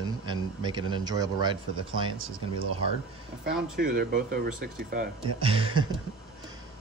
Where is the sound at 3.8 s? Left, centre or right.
Right.